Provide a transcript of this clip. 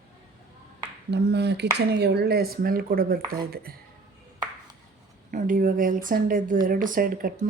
ನಮ್ಮ ಕಿಚನಿಗೆ ಒಳ್ಳೆಯ ಸ್ಮೆಲ್ ಕೂಡ ಬರ್ತಾಯಿದೆ ನೋಡಿ. ಇವಾಗ ಅಲಸಂದೆದ್ದು ಎರಡು ಸೈಡ್ ಕಟ್.